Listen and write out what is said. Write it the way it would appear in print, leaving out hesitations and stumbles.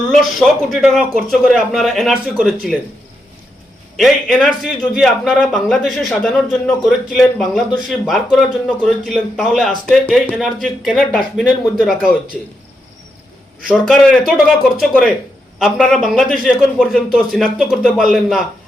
1600 কোটি টাকা খরচ করে আপনারা এনআরসি করেছিলেন। এই এনআরসি যদি আপনারা বাংলাদেশে সাজানোর জন্য করেছিলেন, বাংলাদেশি বার করার জন্য করেছিলেন, তাহলে আজকে এই এনআরসি কেন ডাস্টবিনের মধ্যে রাখা হয়েছে? সরকারের এত টাকা খরচ করে আপনারা বাংলাদেশি এখন পর্যন্ত শনাক্ত করতে পারলেন না।